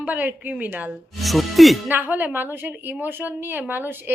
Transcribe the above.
নাম্বারের ক্রিমিনাল। সত্যি? না হলে মানুষের ইমোশন নিয়ে মানুষ।